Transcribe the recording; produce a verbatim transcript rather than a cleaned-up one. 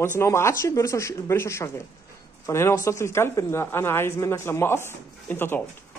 Once ان هو ما قعدش، ال pressure ال pressure شغال. فأنا هنا وصلت الكلب ان أنا عايز منك لما اقف انت تقعد.